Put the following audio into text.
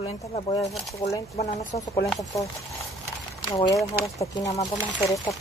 Suculentas las voy a dejar suculentas. Bueno, no son suculentas todas. La voy a dejar hasta aquí, nada más vamos a hacer esta.